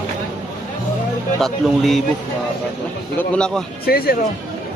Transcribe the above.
3,000 mga kaidol. Ikot muna ako ah. Sige, sir. Oh.